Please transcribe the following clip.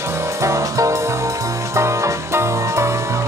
(no speech)